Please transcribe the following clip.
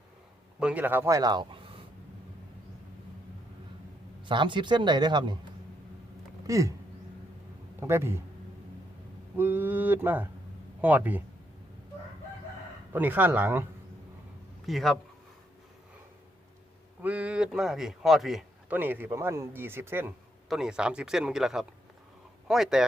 เบิ่งที่ละครับ ฮอยร้าว 30 เซนได้เด้อครับนี่ พี้ ตั้งแต่พี้ วืดมา ฮอดพี้ ตัวนี้คานหลัง พี้ครับ วืดมาพี้ ฮอดพี้ ตัวนี้สิประมาณ 20 เซน ตัวนี้ 30 เซนเมื่อกี้ละครับ ฮอยแตก